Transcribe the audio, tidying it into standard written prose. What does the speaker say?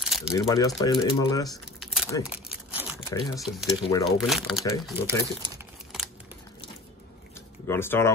Does anybody else play in the MLS? Hey, okay, that's a different way to open it. Okay, we'll take it. We're going to start off.